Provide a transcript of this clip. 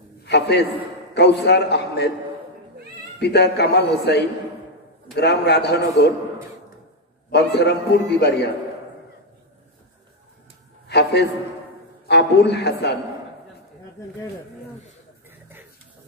হাফেজ কাউসার আহমেদ, পিতা কামাল হোসাইন, গ্রাম রাধানগর, বাঞ্ছারামপুর, বিবাড়িয়া। হাফেজ আবুল হাসান।